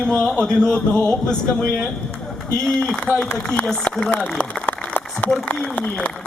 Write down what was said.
Один одного оплесками, і хай такі яскраві, спортивні.